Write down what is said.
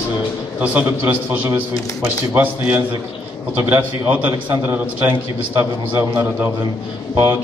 To osoby, które stworzyły swój właściwie własny język fotografii od Aleksandra Rodczenki, wystawy w Muzeum Narodowym, po